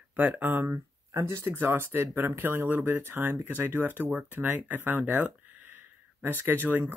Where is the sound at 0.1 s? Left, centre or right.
Right.